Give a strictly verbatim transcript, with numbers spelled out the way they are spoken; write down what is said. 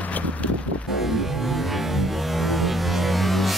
(no speech)